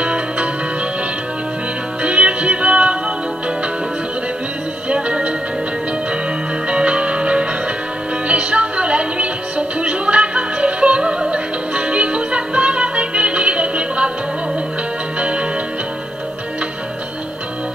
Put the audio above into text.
Et puis les filles qui vont autour des musiciens. Les gens de la nuit sont toujours là quand il faut. Ils vous appellent avec des rires et des bravos.